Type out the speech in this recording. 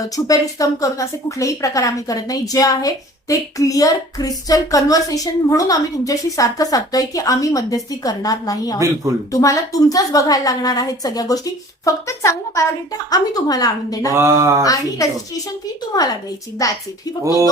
छुपे रुस्तम करून असे कुठलेही प्रकार आम्ही करत नाही. जे आहे ते clear crystal conversation म्हणून आम्ही तुमच्याशी सारखं साधतोय की आम्ही मध्यस्थी करणार नाही आहोत. तुम्हाला तुमचंच बघायला लागणार आहेत सगळ्या गोष्टी. फक्त चांगला बायोडेटा आम्ही तुम्हाला आणून देणार आणि रजिस्ट्रेशन फी तुम्हाला द्यायची. That's it. ही फक्त.